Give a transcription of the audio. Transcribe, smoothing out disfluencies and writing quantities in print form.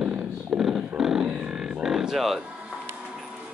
じゃあ。